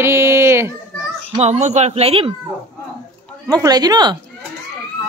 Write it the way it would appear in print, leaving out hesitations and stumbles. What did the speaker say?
म गएर खुलाइदिउँ, म खुलाइदिनु।